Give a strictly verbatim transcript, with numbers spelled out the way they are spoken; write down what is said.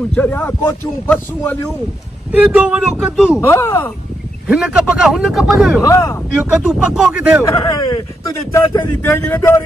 چريا ڪوچون بسون هليون. ايڏو وڏو ڪدو؟ ها. هن ڪپ کان هن ڪپ جو؟ ها. اهو ڪدو پڪو ڪٿي هو؟ تنهنجي چاچي جي ديڳ ۾ ٻيو.